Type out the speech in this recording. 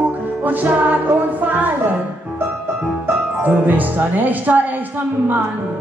Und Schlag und Fallen. Du bist ein echter, echter Mann.